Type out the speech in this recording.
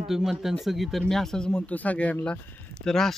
तुम्ही म्हणता सगळी, तर मी असंच म्हणतो सगळ्यांना. तर.